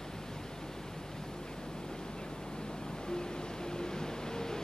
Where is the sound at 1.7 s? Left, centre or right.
Left.